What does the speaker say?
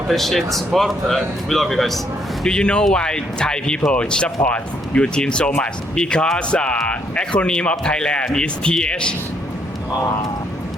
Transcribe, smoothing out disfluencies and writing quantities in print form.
Appreciate the support and we love you guys. Do you know why Thai people support your team so much? Because acronym of Thailand is TH.